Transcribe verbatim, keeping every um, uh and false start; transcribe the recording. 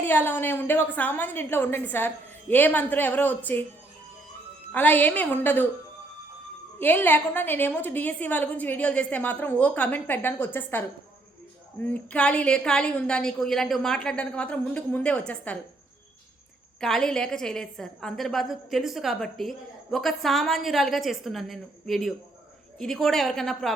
ఏరియాలోనే ఉండే ఒక సామాన్యుడి ఇంట్లో ఉండండి సార్. ఏ మంత్రం ఎవరో వచ్చి అలా ఏమీ ఉండదు. ఏం లేకుండా నేనేమో డిఎస్సి వాళ్ళ గురించి వీడియోలు చేస్తే మాత్రం ఓ కమెంట్ పెట్టడానికి వచ్చేస్తారు. ఖాళీ లే ఖాళీ ఉందా నీకు ఇలాంటివి మాట్లాడడానికి మాత్రం ముందుకు ముందే వచ్చేస్తారు. ఖాళీ లేక చేయలేదు సార్, అందరి బాధలు తెలుసు కాబట్టి ఒక సామాన్యురాలుగా చేస్తున్నాను నేను వీడియో. ఇది కూడా ఎవరికైనా ప్రాబ్లం.